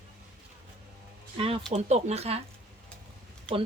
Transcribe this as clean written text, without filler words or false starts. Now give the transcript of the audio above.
ฝนตกนะคะ ฝน